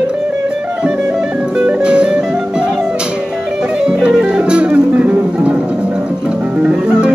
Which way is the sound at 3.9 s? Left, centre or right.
Centre.